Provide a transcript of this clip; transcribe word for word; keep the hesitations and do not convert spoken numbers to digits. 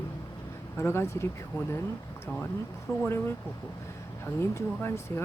여러 가지를 배우는 그런 프로그램을 보고 당연히 죽어가세요.